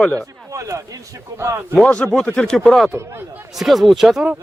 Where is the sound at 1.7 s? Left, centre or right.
Centre.